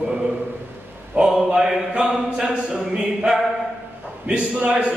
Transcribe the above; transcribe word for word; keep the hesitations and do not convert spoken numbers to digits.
All by the contents of me pack, me slice.